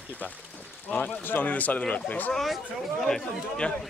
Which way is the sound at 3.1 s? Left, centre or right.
Centre.